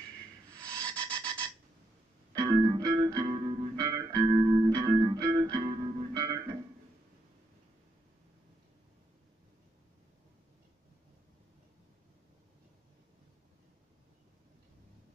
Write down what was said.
(no speech)